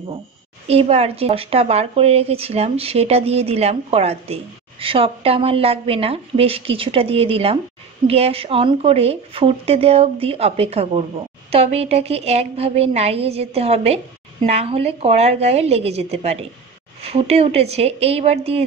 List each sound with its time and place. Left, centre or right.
0.7 s speech: right